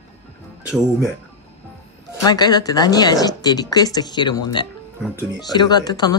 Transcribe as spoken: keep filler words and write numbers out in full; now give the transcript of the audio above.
超うめえ。毎回だって何味ってリクエスト聞けるもんね。本当に。広がって楽